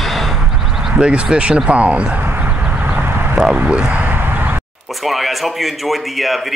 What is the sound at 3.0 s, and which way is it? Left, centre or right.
Clip-clop, right.